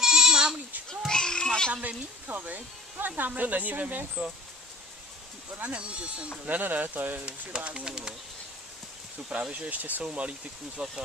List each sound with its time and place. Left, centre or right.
0.0 s goat: centre
0.8 s a child's voice: centre
1.7 s speech: right
5.5 s speech: right
5.8 s speech: right
6.4 s speech: right
7.2 s speech: centre
9.5 s speech: right